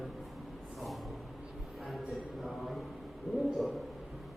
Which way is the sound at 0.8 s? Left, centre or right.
Centre.